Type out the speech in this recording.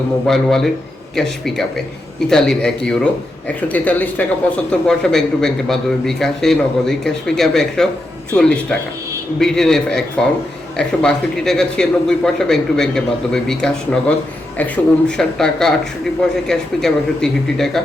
Mobile wallet cash pick আপে। ইতালির 1 euro 143 টাকা 75 পয়সা, ব্যাংক টু ব্যাংকের মাধ্যমে বিকাশে, নগদে, ক্যাশ পিক আপে 144 টাকা। ব্রিটেনের 1 পাউন্ড 162 টাকা 96 পয়সা, ব্যাংক টু ব্যাংকের মাধ্যমে বিকাশ, নগদ 159 টাকা 68 পয়সা, cash pick up 163 টাকা।